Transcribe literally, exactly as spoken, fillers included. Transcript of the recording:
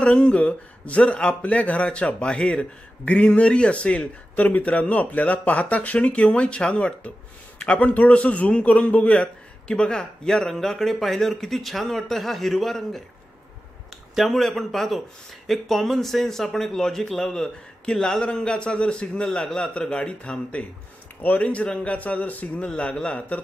रंग जर आपल्या घराच्या बाहेर ग्रीनरी असेल तर मित्रांनो, आपल्याला पाहता क्षणी केव्हाही छान वाटतं. आपण थोडंसं झूम करून बघूयात की बघा, या रंगाकडे पाहिल्यावर किती छान वाटतं. हा हिरवा रंग आहे. त्यामुळे आपण पाहतो, एक कॉमन सेन्स आपण एक लॉजिक लावलं की लाल रंगाचा जर सिग्नल लागला तर गाडी थांबते, ऑरेंज रंगाचा जर सिग्नल लागला तर.